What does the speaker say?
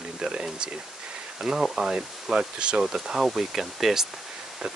Engine. And now I like to show that how we can test that.